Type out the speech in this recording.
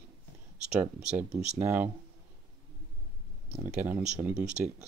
Start, say boost now. And again, I'm just going to boost it.